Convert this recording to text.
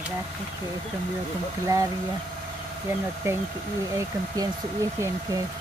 Gracias que he comido con Claudia. Ya no tengo que ir, pienso ir en que.